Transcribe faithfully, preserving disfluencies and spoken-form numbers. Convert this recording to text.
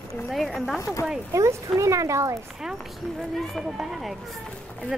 In there. And by the way, it was twenty-nine dollars. How cute are these little bags? And then